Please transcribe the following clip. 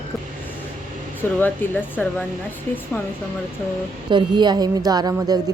सुरुवातीला सर्वांना श्री स्वामी समर्थ. तर ही आहे मी दारामध्ये अगदी.